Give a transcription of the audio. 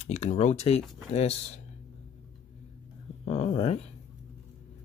You can rotate this. All right.